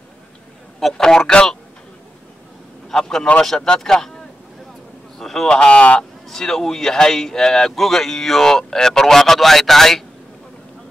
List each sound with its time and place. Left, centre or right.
0.7 s a man's voice: centre
1.0 s speech: centre
2.9 s a man's voice: centre
5.2 s a sound: centre
5.5 s speech: left
6.2 s speech: centre